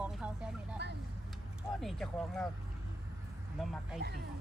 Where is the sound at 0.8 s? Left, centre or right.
Right.